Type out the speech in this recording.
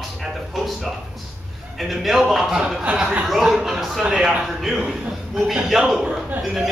At the post office. And the mailbox on the country road on a Sunday afternoon will be yellower than the